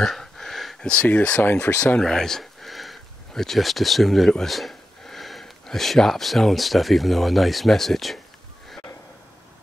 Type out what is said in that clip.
And see the sign for Sunrise, but just assumed that it was a shop selling stuff, even though a nice message.